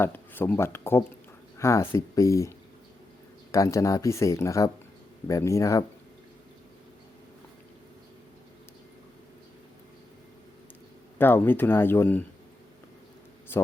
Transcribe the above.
สมบัติครบ 50 ปี กาญจนาภิเษกนะครับ แบบนี้นะครับ 9 มิถุนายน